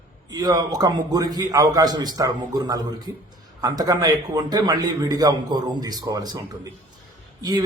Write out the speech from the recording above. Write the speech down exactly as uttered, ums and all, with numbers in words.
ఈ ఒక ముగ్గురికి అవకాశం ఇస్తారు, ముగ్గురు నలుగురికి. అంతకన్నా ఎక్కువ ఉంటే మళ్ళీ విడిగా ఇంకో రూమ్ తీసుకోవాల్సి ఉంటుంది. ఈ.